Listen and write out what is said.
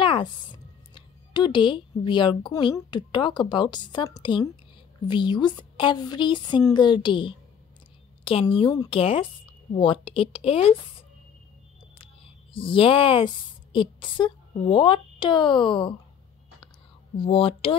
Class. Today we are going to talk about something we use every single day. Can you guess what it is? Yes, it's water. Water.